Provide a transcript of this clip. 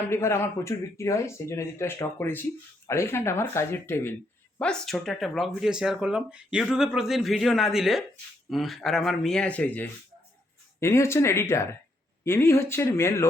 Amplifier আমার প্রচুর বিক্রি হয়, সেই জন্য এদিকটা স্টক করেছি। আর এইখানটা আমার কাজের টেবিল। বাস, ছোট্ট একটা blog video share করলাম। ইউটিউবে প্রতিদিন ভিডিও না দিলে, আর আমার মেয়ে আছে, এই যে ইনি হচ্ছেন এডিটার, ইনি হচ্ছেন মেন লোক।